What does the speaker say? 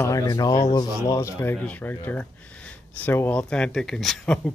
Sign in all of Las Vegas right there. So authentic and so